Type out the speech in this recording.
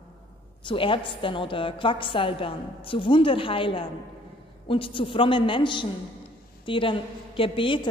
Zu Ärzten oder Quacksalbern, zu Wunderheilern und zu frommen Menschen, deren Gebete